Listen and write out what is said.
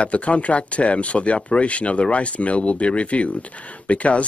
That the contract terms for the operation of the rice mill will be reviewed because